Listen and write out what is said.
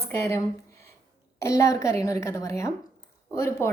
നമസ്കാരം. എല്ലാവർക്കും അറിയണ ഒരു കഥ പറയാം. ഒരു